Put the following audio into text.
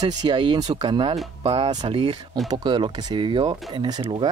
Sé si ahí en su canal va a salir un poco de lo que se vivió en ese lugar.